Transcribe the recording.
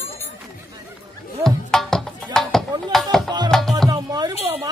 என் பொண்ணை தான் பாக்குற பார்த்தா மருமக.